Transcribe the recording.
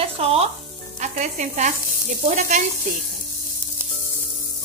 É só acrescentar depois da carne seca.